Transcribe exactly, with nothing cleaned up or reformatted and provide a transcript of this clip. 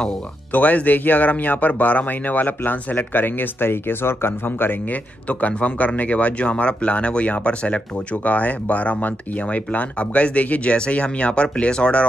होगा। तो गाइस देखिए, अगर हम यहाँ पर बारह महीने वाला प्लान सेलेक्ट करेंगे इस तरीके से और कंफर्म करेंगे तो कंफर्म करने के बाद जो हमारा प्लान है वो यहाँ पर सेलेक्ट हो चुका है, बारह month E M I plan. अब गाइस देखिए, जैसे ही हम यहाँ पर प्लेस ऑर्डर।